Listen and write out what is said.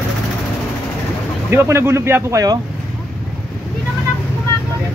Di ba po naglulumpia po kayo? Hindi naman ako gumagawa.